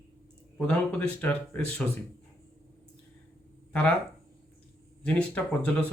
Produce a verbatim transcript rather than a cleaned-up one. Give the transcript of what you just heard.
প্রধান উপদেষ্টার প্রেস সচিব, তারা জিনিসটা পর্যালোচনা।